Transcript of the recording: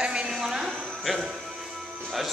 I mean, you wanna? Yeah. I just.